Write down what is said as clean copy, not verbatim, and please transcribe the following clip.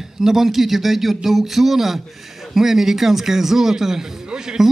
На банкете дойдет до аукциона. Мы американское золото.